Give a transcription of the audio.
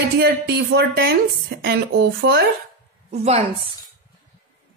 Right here T for tens and O for ones.